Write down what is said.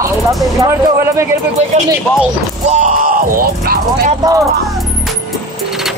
Si Marco, wala may kaya kami. Wow! Wow! Klaro kayo.